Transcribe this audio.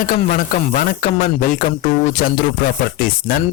வணக்கம் வணக்கம் வணக்கம் and welcome to Chandru properties.